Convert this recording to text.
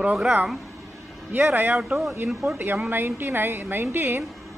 Program. Here I have to input M99 19.